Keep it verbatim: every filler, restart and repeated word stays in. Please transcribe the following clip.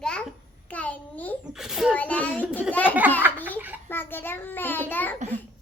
കന്നി, തോലാവിക്കരി, മകരം, മേടം.